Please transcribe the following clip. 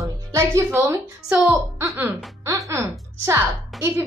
Like, you feel me? So, child, if you